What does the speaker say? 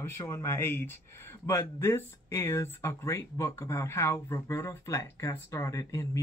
I'm showing my age. But this is a great book about how Roberta Flack got started in music.